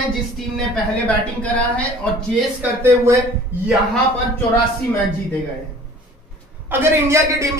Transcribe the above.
जिस टीम ने पहले बैटिंग करा है और चेस करते हुए यहां पर 84 मैच जीते गए। अगर इंडिया की टीम